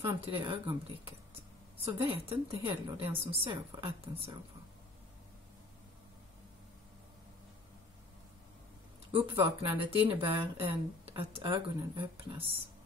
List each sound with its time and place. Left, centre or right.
0.0 s speech: right
9.1 s speech: right